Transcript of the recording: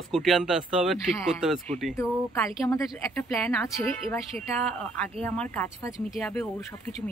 Scooty আনতে আসতে হবে, ঠিক করতে হবে স্কুটি। তো কালকে আমাদের একটা প্ল্যান আছে, এবার সেটা আগে আমার কাজ ফাজ মিটে যাবে, ওর সবকিছু।